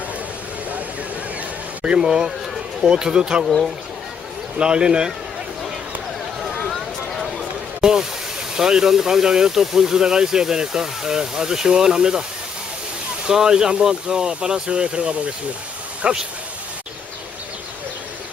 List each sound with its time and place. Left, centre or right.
2.0 s speech: centre
4.5 s speech: right
6.7 s a sound: centre
7.8 s a sound: centre
8.5 s speech: centre
13.2 s speech: centre